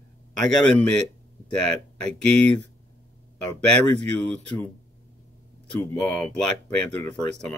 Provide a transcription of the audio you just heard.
I gotta admit that I gave a bad review to Black Panther the first time.